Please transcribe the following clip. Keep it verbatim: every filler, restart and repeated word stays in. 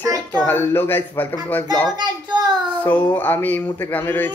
তো hello guys, welcome to my vlog. So আমি এই মুহূর্তে গ্রামে রয়েছি।